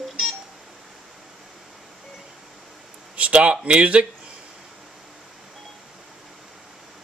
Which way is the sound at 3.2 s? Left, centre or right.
Right.